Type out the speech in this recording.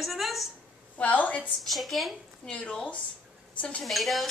Is in this? Well, it's chicken, noodles, some tomatoes.